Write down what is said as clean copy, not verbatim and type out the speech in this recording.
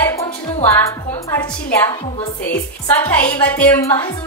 Quero continuar a compartilhar com vocês, só que aí vai ter mais um